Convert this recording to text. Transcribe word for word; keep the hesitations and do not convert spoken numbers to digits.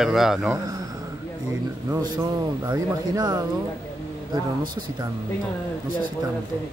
Verdad, ¿no? Y no son, había imaginado, pero no sé si tanto, no sé si tanto.